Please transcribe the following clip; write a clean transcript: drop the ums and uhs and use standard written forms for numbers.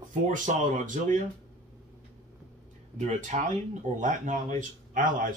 4 solid auxilia. Their Italian or Latin allies